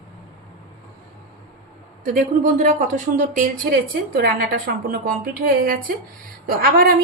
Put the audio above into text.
তো দেখুন বন্ধুরা, কত সুন্দর তেল ছেড়েছে। তো রান্নাটা সম্পূর্ণ কমপ্লিট হয়ে গেছে। তো আবার আমি